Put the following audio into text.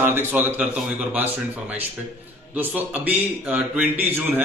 हार्दिक स्वागत करता हूं एक और बार स्टूडेंट फरमाइश पे। दोस्तों अभी 20 जून है।